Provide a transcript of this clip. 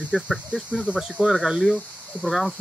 Πρακτικές, που είναι το βασικό εργαλείο του προγράμματος.